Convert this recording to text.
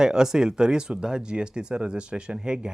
असेल तरीसुद्धा GSTचं रजिस्ट्रेशन हे घ्यायला.